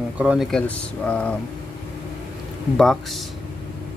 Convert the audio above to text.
Chronicles box.